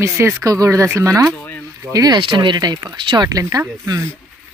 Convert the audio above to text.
Miss చేసుకోకూడదు అసలు మనం. ఇది western wear type short length.